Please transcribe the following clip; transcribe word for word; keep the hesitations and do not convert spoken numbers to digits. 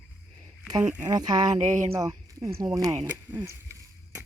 ข้างราคาเด้เห็นบ่อืมหูบ่ใหญ่เนาะอืม